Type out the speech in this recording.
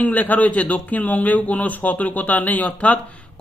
লেখা রয়েছে, দক্ষিণবঙ্গেও কোনো সতর্কতা নেই, অর্থাৎ।